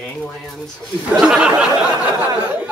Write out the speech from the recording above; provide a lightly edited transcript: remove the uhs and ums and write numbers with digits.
Gangland.